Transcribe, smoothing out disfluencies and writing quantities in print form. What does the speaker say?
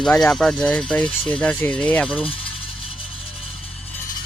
બાજ આપણા જયેશભાઈ શેતર છે રે આપણું.